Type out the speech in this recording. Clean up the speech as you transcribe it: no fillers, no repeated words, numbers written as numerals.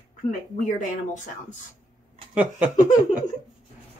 Can make weird animal sounds.